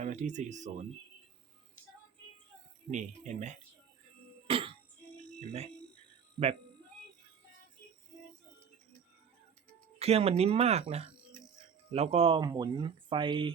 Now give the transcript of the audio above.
มาที่ 40 นี่เห็นไหม เห็นไหม แบบ เครื่องมันนิ่มมากนะ แล้วก็หมุนไฟ